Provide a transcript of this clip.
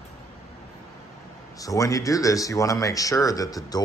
So when you do this, you want to make sure that the door